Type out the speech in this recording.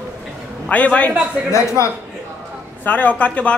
आइए भाई। Next mark. सारे औकात के बाहर।